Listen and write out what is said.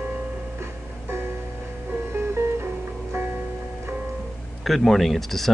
Good morning, it's December.